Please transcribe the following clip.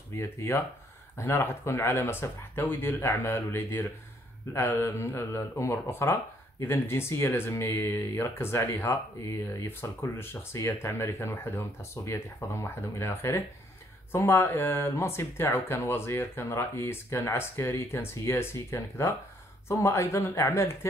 السوفيتية. هنا راح تكون العلامة صفر حتى ويدير الأعمال ولا يدير الأمور الأخرى. إذا الجنسية لازم يركز عليها، يفصل كل الشخصيات تاع أمريكان وحدهم، تاع السوفيات يحفظهم وحدهم إلى آخره. ثم المنصب تاعو كان وزير، كان رئيس، كان عسكري، كان سياسي، كان كذا. ثم أيضا الأعمال.